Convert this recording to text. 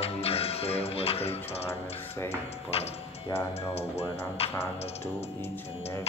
Don't even care what they trying to say, but y'all know what I'm trying to do each and every.